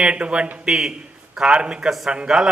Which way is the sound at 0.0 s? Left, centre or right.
Right.